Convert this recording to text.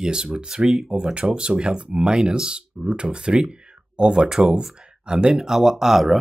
Yes, root 3 over 12. So we have minus root of 3 over 12. And then our r,